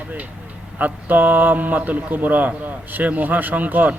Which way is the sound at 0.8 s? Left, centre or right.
Right.